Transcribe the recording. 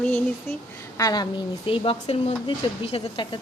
নিছি আর আমি নিছি। এই বক্সের মধ্যে 24,000 টাকা।